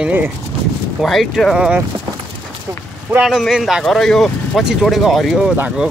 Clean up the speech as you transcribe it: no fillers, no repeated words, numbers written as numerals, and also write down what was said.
White पुरानो main धागो र यो पछि जोडेको हरियो धागो।